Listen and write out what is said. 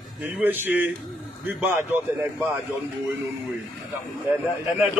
Eyi we che gbigba ajọ tẹnẹ gba ajọ nu gbo enonu we. Ẹnẹ.